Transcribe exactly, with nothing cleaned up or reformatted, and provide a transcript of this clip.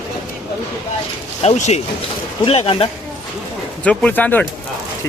नऊशे. कुठला आहे कांदा? जोपूळ चांदवड. ठीक.